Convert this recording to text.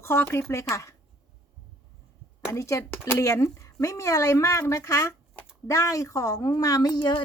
ข้อคลิปเลยค่ะ อันนี้จะเหรียญไม่มีอะไรมากนะคะ ได้ของมาไม่เยอะ